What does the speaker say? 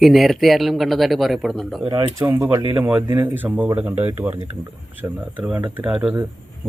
ഈ നേരത്തെ ആരെങ്കിലും കണ്ടതായിട്ട് പറയപ്പെടുന്നുണ്ടോ? ഒരാഴ്ച മുമ്പ് പള്ളിയിലെ മുഅദ്ദിന് ഈ സംഭവം ഇവിടെ കണ്ടതായിട്ട് പറഞ്ഞിട്ടുണ്ട്. പക്ഷെ എന്നാൽ അത്ര വേണ്ടത്തിന് ആരും അത്